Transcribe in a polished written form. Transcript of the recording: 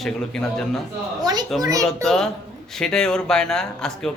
সেগুলো কেনার জন্য। তো মূলত সেটাই ওর বায়না আজকে।